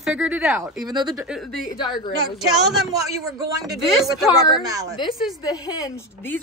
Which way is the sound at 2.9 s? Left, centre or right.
Centre.